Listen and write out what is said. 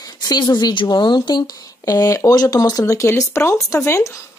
Fiz o vídeo ontem, hoje eu tô mostrando aqui eles prontos, tá vendo?